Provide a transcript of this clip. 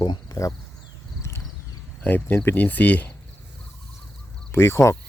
ผมนะครับ ให้เน้นเป็นอินทรีย์ ปุ๋ยคอก